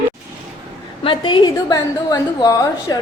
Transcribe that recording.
ಮತ್ತು ಇದು ಬಂದು ಒಂದು ವಾಶ್.